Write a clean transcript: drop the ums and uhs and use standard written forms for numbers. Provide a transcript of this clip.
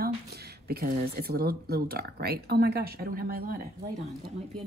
Because it's a little dark, right? Oh my gosh, I don't have my light on. That might be